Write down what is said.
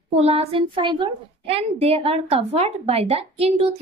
Collagen fiber, and they are covered by the endothelium.